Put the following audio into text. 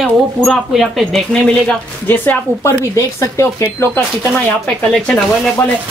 वो पूरा आपको यहाँ पे देखने मिलेगा। जैसे आप ऊपर भी देख सकते हो कैटलॉग का कितना यहाँ पे कलेक्शन अवेलेबल है।